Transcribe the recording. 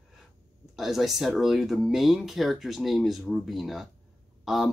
As I said earlier, the main character's name is Rubina.